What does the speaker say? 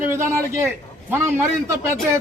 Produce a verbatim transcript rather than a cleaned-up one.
విధానాలకి మనం మరింత పెద్ద.